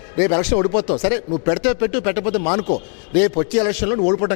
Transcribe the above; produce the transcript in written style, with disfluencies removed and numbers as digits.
రేపు ఎలక్షన్ ఓడిపోతావు, సరే నువ్వు పెడితే పెట్టు, పెట్టకపోతే మానుకో. రేపు వచ్చే ఎలక్షన్లో నువ్వు ఓడిపోవటం.